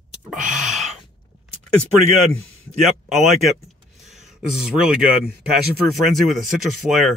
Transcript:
It's pretty good. Yep, I like it. This is really good. Passionfruit Frenzy with a citrus flair.